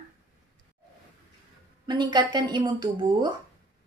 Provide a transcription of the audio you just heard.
Meningkatkan imun tubuh.